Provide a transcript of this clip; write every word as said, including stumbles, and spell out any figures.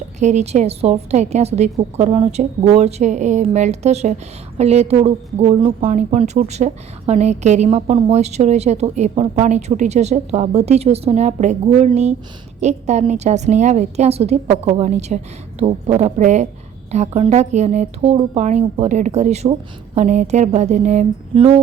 કેરી છે સોફ્ટ થાય ત્યાં સુધી કૂક કરવાનું છે. ગોળ છે એ મેલ્ટ થશે એટલે થોડુંક ગોળનું પાણી પણ છૂટશે અને કેરીમાં પણ મોઇશ્ચર હોય છે, તો એ પણ પાણી છૂટી જશે. તો આ બધી જ વસ્તુને આપણે ગોળની એક તારની ચાસણી આવે ત્યાં સુધી પકવવાની છે. તો ઉપર આપણે ઢાંકણ ઢાંકી અને થોડું પાણી ઉપર એડ કરીશું અને ત્યારબાદ એને લો.